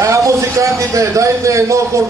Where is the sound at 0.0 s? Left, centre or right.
Right.